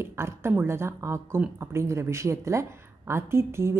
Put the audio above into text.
அர்த்தமுள்ளதாக ஆக்கும் அப்படிங்கிற விஷயத்தில் அதி தீவிர.